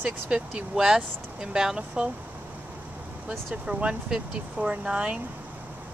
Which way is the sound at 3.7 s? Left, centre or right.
Right.